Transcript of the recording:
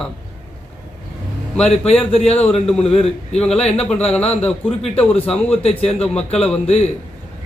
மாதிரி பெயர் தெரியாத ஒரு 2-3 பேர், இவங்கெல்லாம் என்ன பண்ணுறாங்கன்னா அந்த குறிப்பிட்ட ஒரு சமூகத்தை சேர்ந்த மக்களை வந்து